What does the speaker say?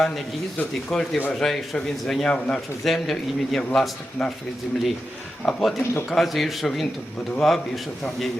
Лізуть, і кожен вважає, що він зайняв нашу землю і він є власник нашої землі. А потім доказує, що він тут будував і що там є.